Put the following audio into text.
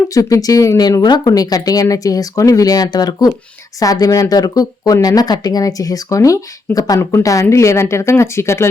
చూపించి నేను కూడా కొన్ని కటింగ్ అనేది చేసేసుకొని వీలైనంత వరకు సాధ్యమైనంత వరకు కొన్ని కటింగ్ అనేది చేసేసుకొని ఇంకా పనుకుంటానండి. లేదంటే కనుక ఇంకా చీకట్లో.